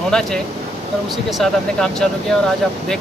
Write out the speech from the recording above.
होना चाहिए और उसी के साथ हमने काम चालू किया और आज आप देख।